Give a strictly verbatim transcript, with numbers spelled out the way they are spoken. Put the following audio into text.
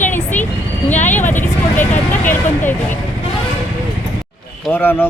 ಪರಿಗಣಿಸಿ ನ್ಯಾಯ ಒದಗಿಸಿಕೊಡ್ಬೇಕಂತ ಕೇಳ್ಕೊತಾ ಇದ್ದೀವಿ. ಕೋರಾನೋ.